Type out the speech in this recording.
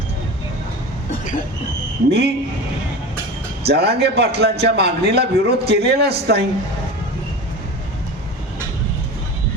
मी जरांगे पाटलांच्या मागणीला विरोध केलेलाच नाही.